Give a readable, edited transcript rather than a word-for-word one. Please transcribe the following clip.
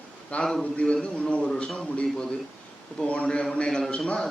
ராகு புத்தி வந்து இன்னும் ஒரு வருஷம் முடிய போகுது. இப்போ 1.25 வருஷமாக.